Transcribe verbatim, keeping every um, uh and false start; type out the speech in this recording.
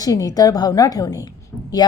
अशी नितळ भावना ठेवणे. या.